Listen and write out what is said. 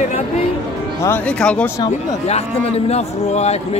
Ҳа, ин калгош чанд буд? Яхта ман нимна фурӯ куна.